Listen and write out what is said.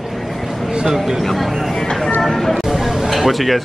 So good. Yum. What you guys